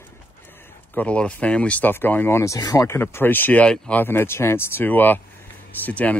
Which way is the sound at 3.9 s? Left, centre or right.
Left.